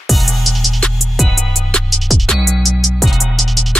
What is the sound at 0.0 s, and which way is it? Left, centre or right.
Music, centre.